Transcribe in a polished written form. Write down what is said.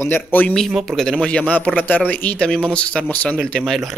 Hoy mismo porque tenemos llamada por la tarde y también vamos a estar mostrando el tema de los